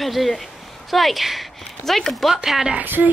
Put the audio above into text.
It's like a butt pad actually.